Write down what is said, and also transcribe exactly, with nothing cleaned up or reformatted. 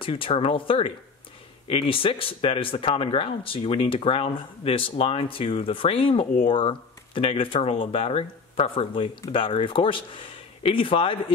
To terminal thirty. eighty-six, that is the common ground, so you would need to ground this line to the frame or the negative terminal of the battery, preferably the battery, of course. eighty-five.